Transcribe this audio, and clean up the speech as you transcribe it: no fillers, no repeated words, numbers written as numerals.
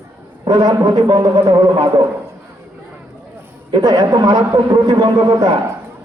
প্রধান প্রতিবন্ধকতা হলো মাদক। এটা এত মারাত্মক প্রতিবন্ধকতা।